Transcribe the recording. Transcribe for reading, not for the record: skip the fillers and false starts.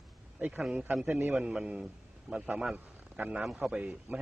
ไอ้คันเส้นนี้มันสามารถกันน้ำเข้าไปไม่